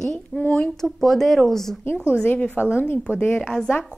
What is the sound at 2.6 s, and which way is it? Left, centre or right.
Speech, left.